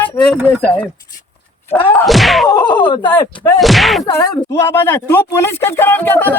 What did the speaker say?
એ સાહેબ, સાહેબ, એ, સાહેબ. તું આ બાજુ આય. તું પોલીસ કેસ કરવાનું કહેતો હતો.